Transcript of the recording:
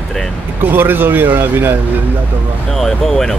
Tren. ¿Cómo resolvieron al final la toma? No, después, bueno,